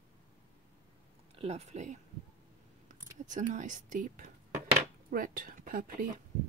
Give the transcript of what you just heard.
Lovely. That's a nice deep red purpley.